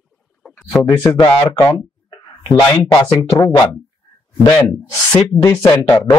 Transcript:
So this is the arc on line passing through 1. Then shift the center.